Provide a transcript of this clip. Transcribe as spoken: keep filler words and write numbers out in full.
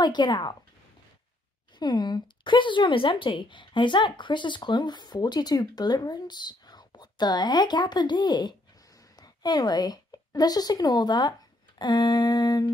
I get out? Hmm. Chris's room is empty. And is that Chris's clone with forty-two bullet wounds? What the heck happened here? Anyway, let's just ignore that. And...